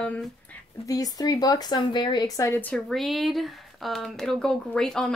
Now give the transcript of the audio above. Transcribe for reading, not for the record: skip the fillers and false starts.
These three books I'm very excited to read. It'll go great on